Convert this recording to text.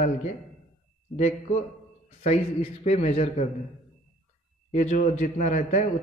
डाल के डेक को साइज इस पे मेजर कर दें। ये जो जितना रहता है।